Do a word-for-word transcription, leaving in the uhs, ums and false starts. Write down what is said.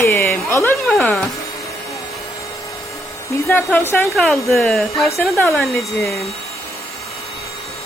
Olur mu? Mirza, tavşan kaldı. Tavşanı da al anneciğim.